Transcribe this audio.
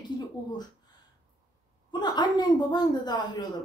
İlgili olur. Buna annen baban da dahil olur.